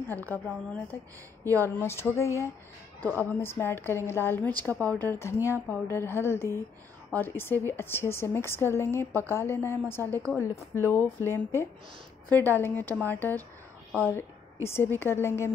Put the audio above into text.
हल्का ब्राउन होने तक। ये ऑलमोस्ट हो गई है। तो अब हम इसमें ऐड करेंगे लाल मिर्च का पाउडर, धनिया पाउडर, हल्दी और इसे भी अच्छे से मिक्स कर लेंगे। पका लेना है मसाले को लो फ्लेम पे। फिर डालेंगे टमाटर और इसे भी कर लेंगे।